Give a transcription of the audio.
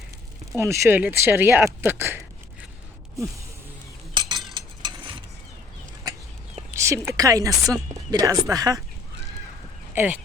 Onu şöyle dışarıya attık. Şimdi kaynasın biraz daha. Evet.